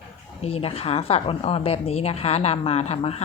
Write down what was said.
นี่นะคะ ฝักอ่อนๆแบบนี้นะคะนำมาทำอาหาร